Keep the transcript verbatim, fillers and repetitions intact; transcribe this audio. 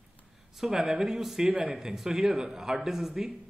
So whenever you save anything, so here hard disk is the